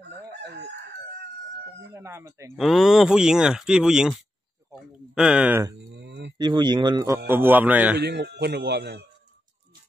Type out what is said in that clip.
ไอ้ตรงนี้นานมาแต่ง โอ้ ผู้หญิงอ่ะ พี่ผู้หญิง เจ้าของวง เออ พี่ผู้หญิงคนอวบๆ หน่อยนะ ผู้หญิงคนอวบๆ เนี่ย